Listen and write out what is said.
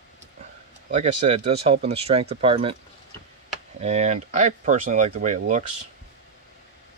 Like I said, it does help in the strength department, and I personally like the way it looks.